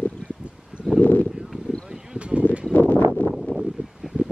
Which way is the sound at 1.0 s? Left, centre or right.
Left.